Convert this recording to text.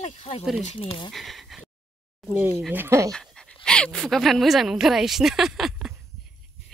बोरै? नै खुगाफ्रानो मोजां नंथारा बिसिना।